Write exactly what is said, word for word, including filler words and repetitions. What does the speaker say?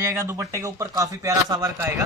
जाएगा दुपट्टे के ऊपर काफी प्यारा सा वर्क आएगा।